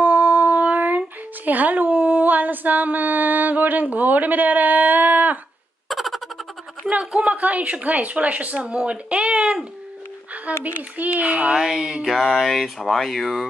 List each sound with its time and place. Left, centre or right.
0.0 s a sound: right
5.9 s a sound: centre
7.2 s speech: right
10.6 s speech: right
11.5 s speech: centre
12.1 s speech: centre